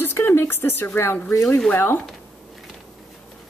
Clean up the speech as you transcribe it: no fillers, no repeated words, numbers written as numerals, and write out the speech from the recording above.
Just going to mix this around really well.